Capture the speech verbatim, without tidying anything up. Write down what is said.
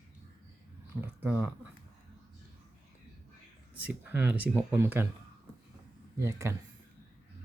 แล้วก็ สิบห้า หรือ สิบหกโวลต์เหมือนกัน แยกกัน